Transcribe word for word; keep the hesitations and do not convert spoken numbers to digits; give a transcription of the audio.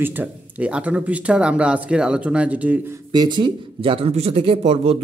পৃষ্ঠার এই আটান্ন পৃষ্ঠার আমরা আজকের আলোচনায় যেটি পেয়েছি যে আটান্ন পৃষ্ঠা থেকে পর্ব।